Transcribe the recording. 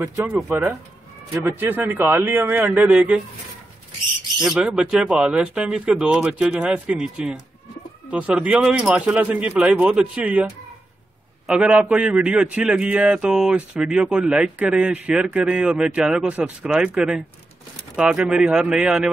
बच्चों के ऊपर है, ये बच्चे इसने निकाल लिए हमें अंडे दे के, ये बच्चे पाल रहे हैं। इस टाइम भी इसके दो बच्चे जो हैं इसके नीचे हैं। तो सर्दियों में भी माशाल्लाह से इनकी पलाई बहुत अच्छी हुई है। अगर आपको ये वीडियो अच्छी लगी है तो इस वीडियो को लाइक करें, शेयर करें और मेरे चैनल को सब्सक्राइब करें ताकि मेरी हर नए आने।